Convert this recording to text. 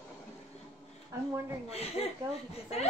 I'm wondering where he did go because I